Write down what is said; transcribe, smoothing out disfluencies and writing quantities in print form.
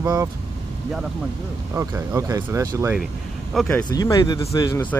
Involved? Yeah, that's my girl. Okay, so that's your lady. Okay, so you made the decision to say,